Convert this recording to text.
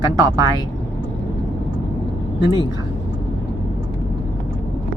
กันต่อไป นั่นเองค่ะ